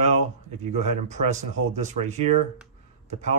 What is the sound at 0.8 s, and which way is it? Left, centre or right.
Speech, right.